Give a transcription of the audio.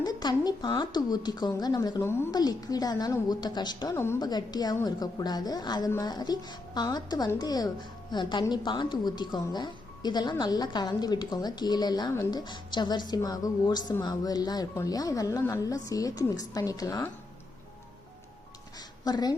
வந்து தண்ணி பார்த்து ஊற்றிக்கோங்க. நம்மளுக்கு ரொம்ப லிக்விடாக இருந்தாலும் ஊற்ற கஷ்டம், ரொம்ப கட்டியாகவும் இருக்கக்கூடாது. அது மாதிரி பார்த்து வந்து தண்ணி பார்த்து ஊற்றிக்கோங்க. இதெல்லாம் நல்லா கலந்து விட்டுக்கோங்க. கீழெல்லாம் வந்து ஜவ்வரிசி மாவு, ஓட்ஸ் மாவு எல்லாம் இருக்கும் இல்லையா, இதெல்லாம் நல்லா சேர்த்து மிக்ஸ் பண்ணிக்கலாம். ஒரு